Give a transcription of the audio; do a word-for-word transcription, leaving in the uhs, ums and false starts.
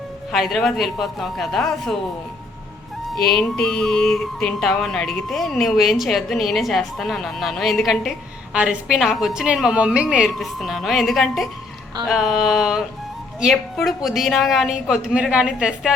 హైదరాబాద్ వెళ్ళిపోతున్నావు కదా, సో ఏంటి తింటావు అని అడిగితే, నువ్వేం చేయొద్దు, నేనే చేస్తాను అని అన్నాను. ఎందుకంటే ఆ రెసిపీ నాకు వచ్చి నేను మా మమ్మీకి నేర్పిస్తున్నాను. ఎందుకంటే ఆ, ఎప్పుడు పుదీనా కానీ కొత్తిమీర కానీ తెస్తే.